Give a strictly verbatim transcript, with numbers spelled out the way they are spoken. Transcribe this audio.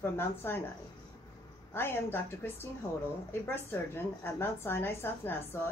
From Mount Sinai. I am Doctor Christine Hodel, a breast surgeon at Mount Sinai South Nassau.